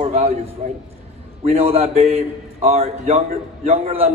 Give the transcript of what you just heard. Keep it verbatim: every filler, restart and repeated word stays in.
Values, right? We know that they are younger, younger than.